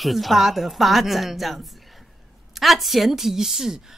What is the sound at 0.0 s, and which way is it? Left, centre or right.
Speech, centre.